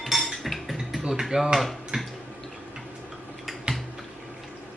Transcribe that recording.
สุดยอด